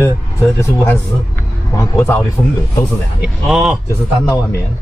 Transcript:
这就是武汉市，武汉过早的风格都是这样的。哦，就是担刀碗面。